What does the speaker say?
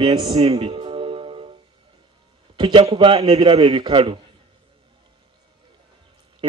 Ebyensimbi. Tujja kuba n'ebirabo ebikalu.